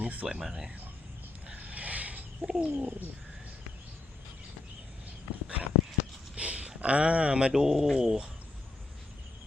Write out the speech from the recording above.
นี่สวยมากเลย ครับ มาดู